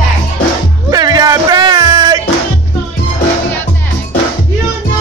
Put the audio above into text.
Baby got back.